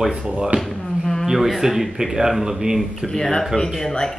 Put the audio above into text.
Voice a lot. You always said you'd pick Adam Levine to be your coach. You did like